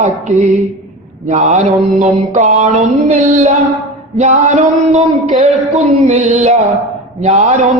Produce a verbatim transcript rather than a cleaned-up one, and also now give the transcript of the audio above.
ഞാനൊന്നും കാണുന്നില്ല, ഞാനൊന്നും കേൾക്കുന്നില്ല, ഞാനൊന്നും.